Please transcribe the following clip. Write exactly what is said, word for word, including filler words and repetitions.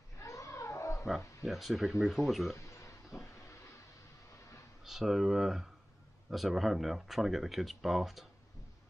Well, yeah, see if we can move forwards with it. So, uh, as I said, we're home now, trying to get the kids bathed.